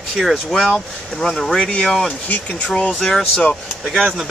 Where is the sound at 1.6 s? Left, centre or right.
Left.